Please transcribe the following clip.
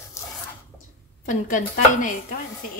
Phần cần tây này các bạn sẽ